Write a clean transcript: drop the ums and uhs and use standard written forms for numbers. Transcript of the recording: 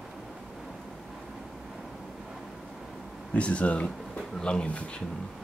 This is a lung infection.